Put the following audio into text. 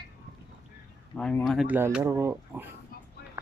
May mga naglalaro.